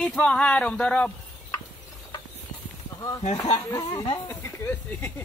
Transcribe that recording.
Itt van három darab. Aha, köszi. Köszi.